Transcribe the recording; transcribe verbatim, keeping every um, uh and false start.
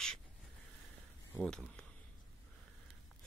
Вот он.